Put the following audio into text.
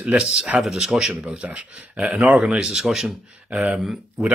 Let's have a discussion about that, an organised discussion with.